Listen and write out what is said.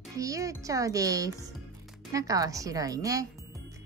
自由帳です。中は白いね。